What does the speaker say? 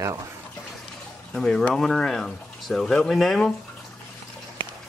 Out. They'll be roaming around. So help me name them.